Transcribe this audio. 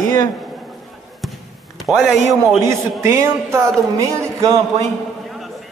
Olha aí, o Maurício tenta do meio de campo, hein?